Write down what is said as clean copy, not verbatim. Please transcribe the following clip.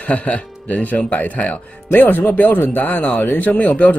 人生百态啊，没有什么标准答案啊，人生没有标准。